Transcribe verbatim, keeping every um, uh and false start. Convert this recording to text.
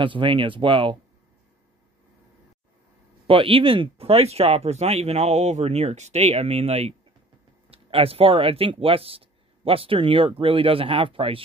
Pennsylvania as well. But even Price Chopper's not even all over New York State. I mean, like, as far, I think West Western New York really doesn't have Price.